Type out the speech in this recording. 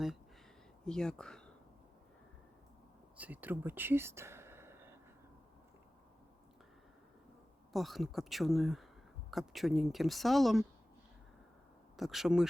Як цей трубочист. Пахну копчененьким салом. Так що ми